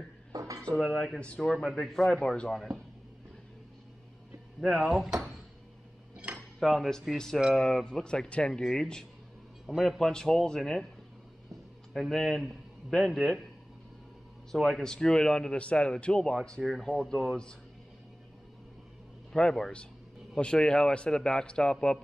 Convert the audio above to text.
So that I can store my big pry bars on it. Now, found this piece of, looks like 10 gauge. I'm going to punch holes in it and then bend it so I can screw it onto the side of the toolbox here and hold those pry bars. I'll show you how I set a backstop up.